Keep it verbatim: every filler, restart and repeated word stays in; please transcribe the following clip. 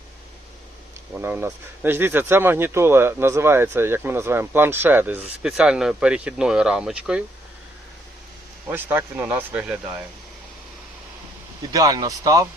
Вона у нас. Значить, дивіться, ця магнітола називається, як ми називаємо, планшет з спеціальною перехідною рамочкою. Ось так він у нас виглядає. Ідеально став.